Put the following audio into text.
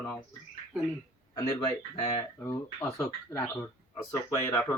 અનિલભાઈ ને અશોક રાઠોડ. અશોકભાઈ રાઠોડ.